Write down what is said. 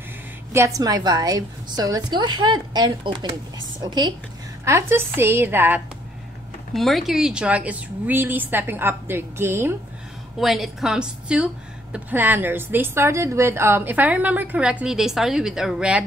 Gets my vibe. So let's go ahead and open this, okay? I have to say that Mercury Drug is really stepping up their game when it comes to the planners. They started with, if I remember correctly, they started with a red.